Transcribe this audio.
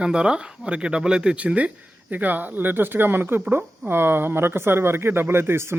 ద్వారా వారికి డబ్బులు అయితే ఇచ్చింది. ఇక లేటెస్ట్గా మనకు ఇప్పుడు మరొకసారి వారికి డబ్బులు అయితే ఇస్తున్నారు.